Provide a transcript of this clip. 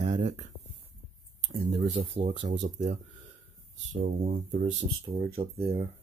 Attic, and there is a floor because I was up there. So there is some storage up there.